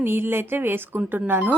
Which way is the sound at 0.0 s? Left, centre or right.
Right.